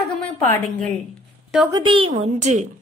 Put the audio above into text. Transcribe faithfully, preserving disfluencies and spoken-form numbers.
பாடங்கள் தொகுதி ஒன்று.